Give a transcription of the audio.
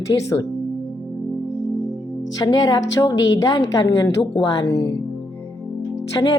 ที่สุด ฉันได้รับโชคดีด้านการเงินทุกวัน ฉันได้